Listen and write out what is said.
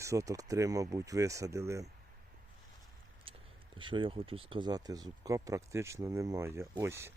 Соток 3, мабуть, висадили. Та що я хочу сказати, зубка практично немає. Ось.